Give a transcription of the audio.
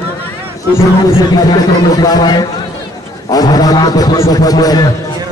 और।